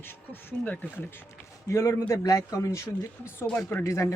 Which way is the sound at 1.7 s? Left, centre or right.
Left.